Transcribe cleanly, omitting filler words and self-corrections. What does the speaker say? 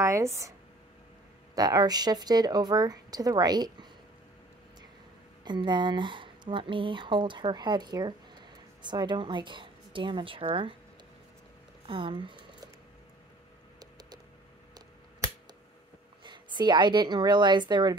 Eyes that are shifted over to the right. And then let me hold her head here so I don't like damage her. See, I didn't realize there would